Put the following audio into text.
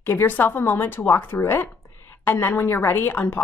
Give yourself a moment to walk through it, and then when you're ready, unpause.